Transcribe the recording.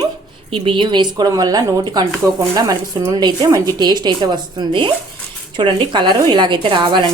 ఈ బియ్యం వేసుకోవడం వల్ల నోటికి అంటుకోకుండా మనకి సున్నుండ అయితే మంచి టేస్ట్ అయితే వస్తుంది. చూడండి, కలరు ఇలాగైతే రావాలండి.